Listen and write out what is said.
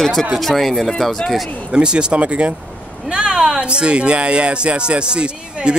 Should have took the train then if that was the case. Let me see your stomach again. No, no. See, yeah, yes, yes, yes, see. You've